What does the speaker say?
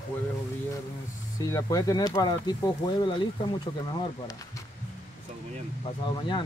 Jueves o viernes. Si la puede tener para tipo jueves la lista, mucho que mejor para pasado mañana. Pasado mañana.